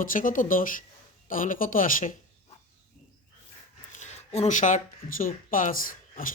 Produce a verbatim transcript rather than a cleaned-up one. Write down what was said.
হচ্ছে কত? দশ। তাহলে কত আসে? উনষাট যোগ পাঁচ। আসলে।